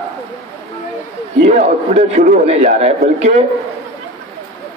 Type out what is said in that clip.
ये हॉस्पिटल शुरू होने जा रहा है, बल्कि।